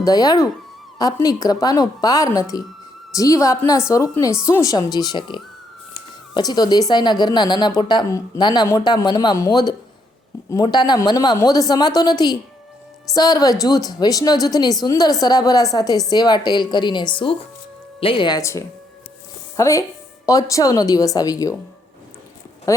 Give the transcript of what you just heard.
દયાળુ, આપની કૃપાનો પાર નથી. જીવ આપના સ્વરૂપને શું સમજી શકે? પછી તો દેસાઈના ઘરના નાના મોટા મનમાં મોદ, મોટાના મનમાં મોદ સમાતો નથી. સર્વ જૂથ વૈષ્ણવ જૂથની સુંદર સરાભરા સાથે સેવા ટેલ કરીને સુખ લઈ રહ્યા છે. હવે ઉત્સવનો દિવસ આવી ગયો. હવે.